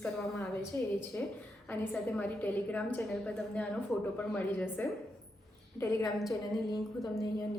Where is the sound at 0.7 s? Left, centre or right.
Centre.